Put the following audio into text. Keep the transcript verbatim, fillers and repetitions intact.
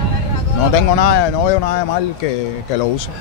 No tengo nada, no veo nada de mal que, que lo use.